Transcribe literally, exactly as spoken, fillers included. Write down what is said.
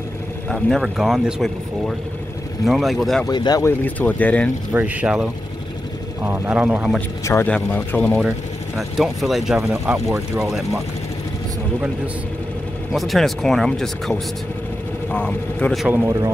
I've never gone this way before. Normally I go that way. That way leads to a dead end. It's very shallow. Um, I don't know how much charge I have on my trolling motor, and I don't feel like driving the outboard through all that muck. So we're gonna just, once I turn this corner, I'm gonna just coast. Um, throw the trolling motor on.